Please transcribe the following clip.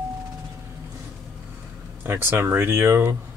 XM radio.